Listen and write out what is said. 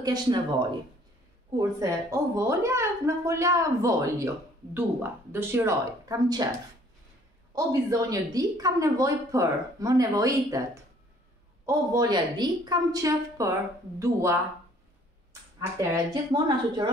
Kesh nevojë. Kurse ho voglia nga folja voglio, dua, dëshiroj, kam qef. Ho bisogno di, kam nevojë për, më nevojitet. Ho voglia di, kam qef për, dua. Atëherë, gjithmonë na shoqëron.